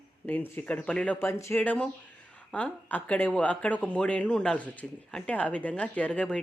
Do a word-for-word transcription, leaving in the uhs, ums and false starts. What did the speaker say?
నేను చిక్కడపల్లిలో పనిచేయడము, అక్కడే అక్కడ ఒక మూడేళ్ళు ఉండాల్సి వచ్చింది. అంటే ఆ విధంగా జరగబె.